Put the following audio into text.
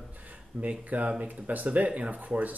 make the best of it, and of course.